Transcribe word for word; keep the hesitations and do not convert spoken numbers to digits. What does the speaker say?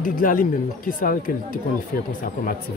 Dig la li menm, ki sa ke li te konn fè konsa kòm aktivite?